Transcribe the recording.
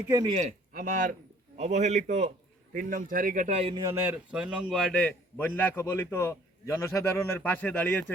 নিয়ে আমার অবহেলিত 3 নং ছারিকাটা ইউনিয়নের 6 নং ওয়ার্ডে বন্যা কবলিত জনসাধারণের পাশে দাঁড়িয়েছে।